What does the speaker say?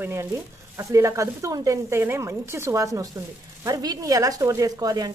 పోయినాయండి. అసలు ఇలా కదుపుతూ ఉంటేనే మంచి సువాసన వస్తుంది. మరి వీటిని ఎలా స్టోర్ చేసుకోవాలి అంటే